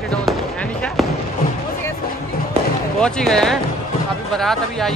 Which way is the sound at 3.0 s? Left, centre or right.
Centre.